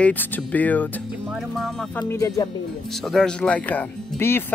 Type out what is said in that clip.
To build. Que mora uma família de abelhas. So there's like a bee.